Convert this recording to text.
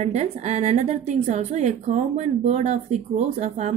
And another things also, a common bird of the groves of